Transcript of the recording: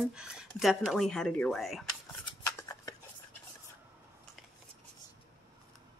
Definitely headed your way.